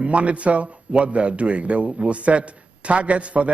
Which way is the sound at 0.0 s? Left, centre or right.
Right.